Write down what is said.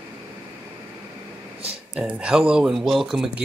And hello and welcome again.